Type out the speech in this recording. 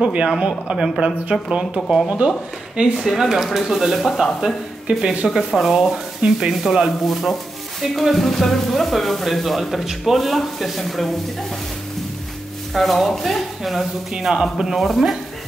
Proviamo, abbiamo pranzo già pronto, comodo, e insieme abbiamo preso delle patate che penso che farò in pentola al burro. E come frutta e verdura poi abbiamo preso altra cipolla, che è sempre utile, carote e una zucchina abnorme.